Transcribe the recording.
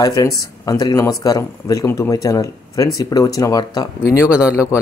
Hi friends, అందరికీ నమస్కారం. Welcome to my channel. Friends, ఇప్పుడే వచ్చిన వార్త, వినియోగదారులకు.